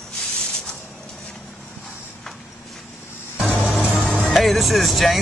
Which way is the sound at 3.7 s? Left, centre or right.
Left.